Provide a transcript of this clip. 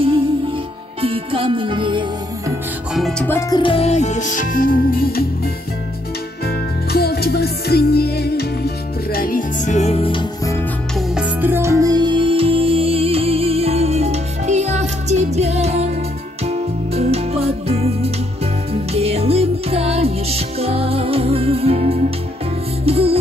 Ты ко мне хоть по краешку, хоть во сне пролетев полстраны, я в тебя упаду белым камешком.